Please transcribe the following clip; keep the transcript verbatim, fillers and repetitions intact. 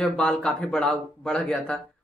बाल काफी बड़ा बढ़ गया था।